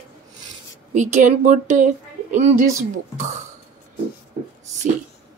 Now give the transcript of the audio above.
We can put in this book. See.